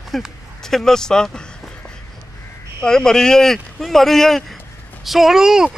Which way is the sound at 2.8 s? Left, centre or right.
Centre.